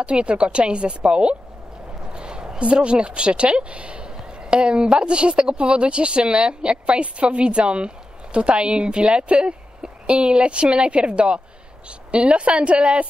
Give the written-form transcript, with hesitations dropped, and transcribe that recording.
Przylatuje tylko część zespołu z różnych przyczyn. Bardzo się z tego powodu cieszymy, jak Państwo widzą tutaj bilety. I lecimy najpierw do Los Angeles.